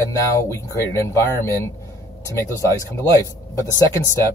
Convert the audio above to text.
And now we can create an environment to make those values come to life. But the second step